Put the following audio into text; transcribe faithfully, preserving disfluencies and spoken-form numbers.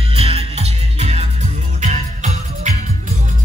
(no speech)